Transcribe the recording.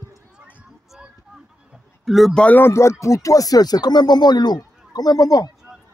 Le ballon doit être pour toi seul. C'est comme un bonbon, Lolo. Comme un bonbon.